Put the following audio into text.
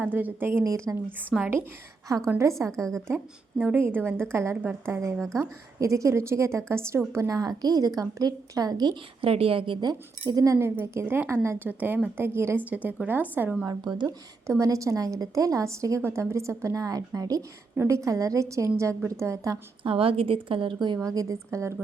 ಅದ್ರ ಜೊತೆಗೆ ನೀರನ್ನ ಮಿಕ್ಸ್ ಮಾಡಿ ಹಾಕ್ಕೊಂಡ್ರೆ ಸಾಕಾಗುತ್ತೆ. ನೋಡಿ, ಇದು ಒಂದು ಕಲರ್ ಬರ್ತಾಯಿದೆ ಇವಾಗ. ಇದಕ್ಕೆ ರುಚಿಗೆ ತಕ್ಕಷ್ಟು ಉಪ್ಪನ್ನು ಹಾಕಿ ಇದು ಕಂಪ್ಲೀಟಾಗಿ ರೆಡಿಯಾಗಿದೆ. ಇದನ್ನು ನೀವು ಬೇಕಿದ್ದರೆ ಅನ್ನದ ಜೊತೆ ಮತ್ತು ಗೀ ರೈಸ್ ಜೊತೆ ಕೂಡ ಸರ್ವ್ ಮಾಡ್ಬೋದು. ತುಂಬಾ ಚೆನ್ನಾಗಿರುತ್ತೆ. ಲಾಸ್ಟಿಗೆ ಕೊತ್ತಂಬರಿ ಸೊಪ್ಪನ್ನು ಆ್ಯಡ್ ಮಾಡಿ ನೋಡಿ, ಕಲರೇ ಚೇಂಜ್ ಆಗಿಬಿಡ್ತು ಆಯಿತಾ. ಅವಾಗಿದ್ದಿದ್ದ ಕಲರ್ಗೂ ಇವಾಗಿದ್ದಿದ್ದ ಕಲರ್ಗೂ.